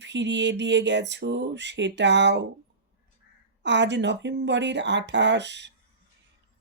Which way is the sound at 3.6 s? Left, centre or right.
Right.